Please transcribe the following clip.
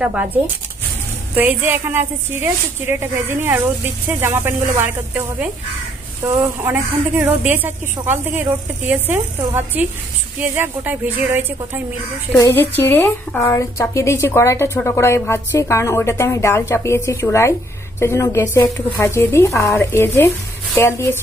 বাজে। তো এই যে এখানে আছে চিড়ে, তো চিড়েটা ভেজে নিয়ে আর রোদ দিচ্ছে, জামা প্যান্টগুলো বার করতে হবে। তো অনেকক্ষণ থেকে রোদ দিয়েছে, আজকে সকাল থেকে রোদটা দিয়েছে, তো ভাবছি শুকিয়ে যাক, গোটায় ভিজিয়ে রয়েছে, কোথায় মিলবো। তো এই যে চিড়ে আর চাপিয়ে দিয়েছি কড়াইটা, ছোট কড়াই ভাজছি, কারণ ওইটাতে আমি ডাল চাপিয়েছি চুলায়, সেই জন্য গ্যাসে একটু ভাজিয়ে দিই। আর এই যে তেল দিয়েছি।